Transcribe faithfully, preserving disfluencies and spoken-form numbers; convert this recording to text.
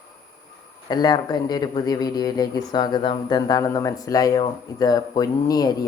എല്ലാവർക്കും എന്റെ ഒരു പുതിയ വീഡിയോയിലേക്ക് സ്വാഗതം. ഇതെന്താണെന്ന് മനസ്സിലായോ? ഇത് പൊന്നി അരി.